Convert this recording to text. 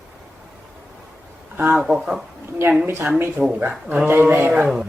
อ้าวก็เขายังไม่ทำไม่ถูกอ่ะเข้าใจแรกอ่ะ